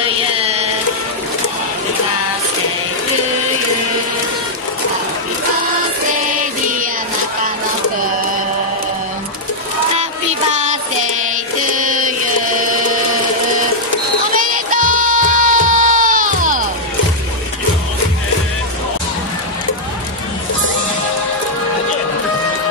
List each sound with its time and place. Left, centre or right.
0.4 s a sound: centre
10.5 s music: right
14.4 s music: right